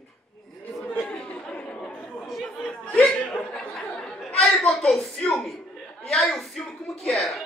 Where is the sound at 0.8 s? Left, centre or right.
Centre.